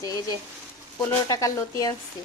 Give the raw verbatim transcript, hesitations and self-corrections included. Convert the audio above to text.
এই যে পনেরো টাকার লতি আনছি।